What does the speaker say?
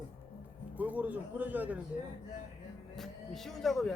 골고루 좀 뿌려줘야 되는데요. 쉬운 작업이.